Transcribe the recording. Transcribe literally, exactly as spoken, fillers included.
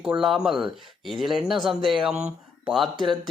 கொள்ளாமல், இதில் என்ன சந்தேகம்? பாத்திரத்தில்.